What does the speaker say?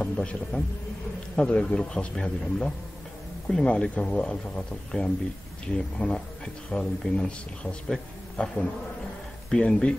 مباشرة. هذا ال airdrop خاص بهذه العملة. كل ما عليك هو فقط القيام ب claim. هنا إدخال البينانس الخاص بك، عفوا BNB.